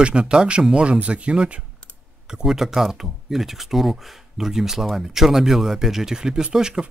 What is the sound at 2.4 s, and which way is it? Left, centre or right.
Speech, centre.